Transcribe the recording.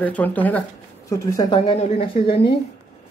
Contohnya lah. So tulisan tangan oleh Nasir Jani.